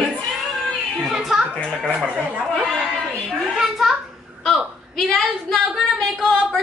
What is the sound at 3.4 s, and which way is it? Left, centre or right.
Speech, centre.